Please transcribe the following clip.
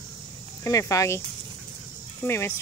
Come here, Foggy. Come here, mister.